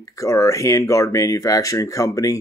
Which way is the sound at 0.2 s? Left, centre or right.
Centre.